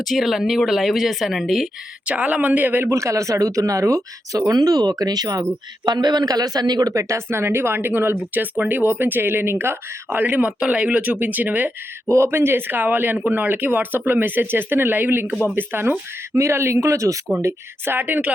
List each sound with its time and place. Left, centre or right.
0.0 s speech: centre
2.0 s speech: centre
2.9 s speech: right
5.8 s speech: right
6.9 s speech: right
12.0 s speech: right
15.3 s speech: centre
15.5 s speech: right
16.4 s speech: right
17.4 s speech: right